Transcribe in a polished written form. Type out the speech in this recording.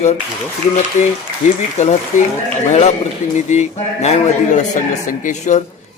Shrimati AV. ಕಲಹತ್ತಿ, ಮಹಿಳಾ ಪ್ರತಿನಿಧಿ, ನ್ಯಾಯವಾದಿಗಳ ಸಂಘ ಸಂಕೇಶ್ವರ್.